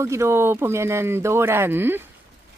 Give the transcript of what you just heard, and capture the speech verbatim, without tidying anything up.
여기로 보면은 노란.